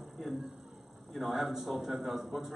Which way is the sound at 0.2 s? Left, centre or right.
Centre.